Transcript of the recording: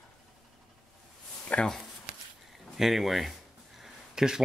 Well, anyway, just